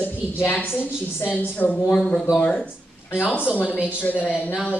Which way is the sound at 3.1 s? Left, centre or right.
Left.